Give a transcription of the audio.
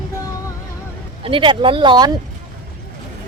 อันนี้แดดร้อนๆ